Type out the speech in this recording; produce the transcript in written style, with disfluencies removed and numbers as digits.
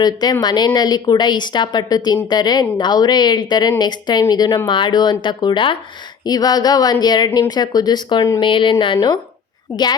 ಮನೆಯಲ್ಲಿ ಕೂಡ ಇಷ್ಟಪಟ್ಟು ತಿಂತಾರೆ. ಅವರೇ ಹೇಳ್ತಾರೆ ನೆಕ್ಸ್ಟ್ ಟೈಮ್ ಇದನ್ನು ಮಾಡು ಅಂತ ಕೂಡ. ಇವಾಗ ಒಂದು 2 ನಿಮಿಷ ಕುದಿಸ್ಕೊಂಡ್ಮೇಲೆ ನಾನು ಗ್ಯಾಸ್.